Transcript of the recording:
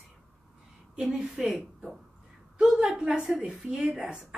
En efecto, toda clase de fieras,